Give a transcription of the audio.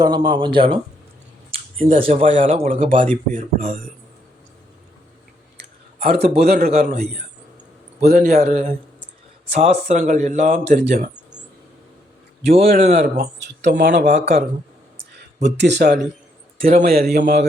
ஸ்தானமாக அமைஞ்சாலும் இந்த செவ்வாயால் உங்களுக்கு பாதிப்பு ஏற்படாது. அடுத்து புதன் இருக்காருன்னு வைங்க. புதன் யார்? சாஸ்திரங்கள் எல்லாம் தெரிஞ்சவன், ஜோதிடனாக இருப்பான், சுத்தமான வாக்காக இருக்கும், புத்திசாலி, திறமை அதிகமாக.